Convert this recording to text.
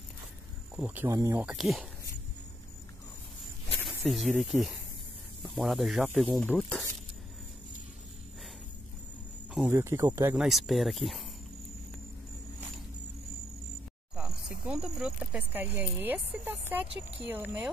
Coloquei uma minhoca aqui. Vocês viram aí que a namorada já pegou um bruto. Vamos ver o que que eu pego na espera aqui. Ó, o segundo bruto da pescaria é esse, dá 7 quilos. Meu.